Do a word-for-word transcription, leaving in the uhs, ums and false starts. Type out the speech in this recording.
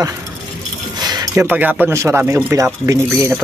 Yung paghapon, mas marami kong binibigay na.